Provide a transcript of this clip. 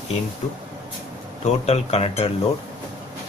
Into total connected load.